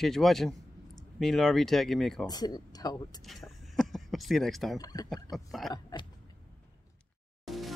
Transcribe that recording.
Appreciate you watching. If you need an RV tech, give me a call. Don't. See you next time. Bye.